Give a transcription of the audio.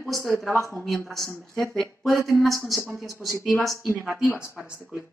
Puesto de trabajo mientras se envejece puede tener unas consecuencias positivas y negativas para este colectivo.